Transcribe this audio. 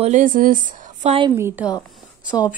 Is 5 meter. So